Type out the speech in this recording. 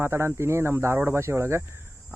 ಮಾತಾಡಂತೀನಿ ನಮ್ಮ ಧಾರವಾಡ ಭಾಷೆ ಒಳಗೆ.